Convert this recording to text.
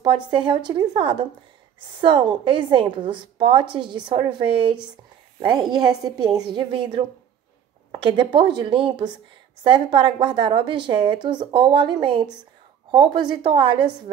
Pode ser reutilizada. São exemplos os potes de sorvetes, né, e recipientes de vidro, que depois de limpos servem para guardar objetos ou alimentos, roupas e toalhas.